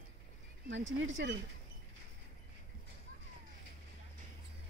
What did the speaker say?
మంచినీటి చెరువులు.